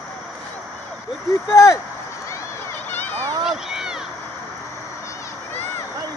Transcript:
Good defense. Out.